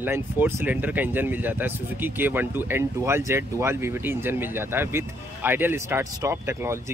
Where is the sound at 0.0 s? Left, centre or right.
Centre.